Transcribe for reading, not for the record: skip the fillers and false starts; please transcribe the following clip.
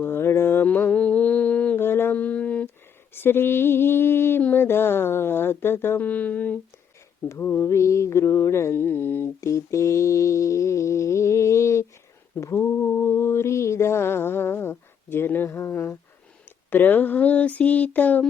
श्रवणमङ्गलं श्रीमदाततं भुवि गृह्णन्ति ते भूरिदा जनः। प्रहसितं।